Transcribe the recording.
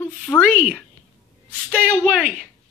Free! Stay away!